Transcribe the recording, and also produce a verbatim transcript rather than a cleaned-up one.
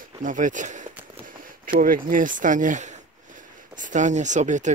Nawet człowiek nie jest w stanie, w stanie sobie tego.